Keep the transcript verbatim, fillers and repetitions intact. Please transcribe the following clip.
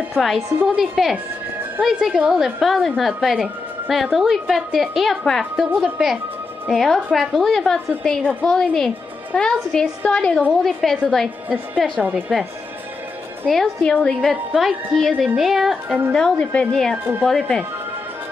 Price, all the best. I take all the father not fighting. Now the only fact the aircraft, the all the best. The aircraft only about to things are falling in. But also they started the whole defense of like a special request. There's the only event five years in there and now the there over the best.